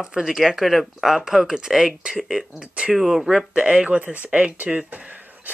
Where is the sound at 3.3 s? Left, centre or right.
Right.